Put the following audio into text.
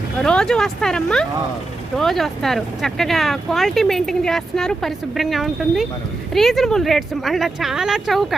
రోజు వస్తారమ్మా? రోజు వస్తారు. చక్కగా క్వాలిటీ మెయింటైన్ చేస్తున్నారు, పరిశుభ్రంగా ఉంటుంది, రీజనబుల్ రేట్స్. మళ్ళీ చాలా చౌక.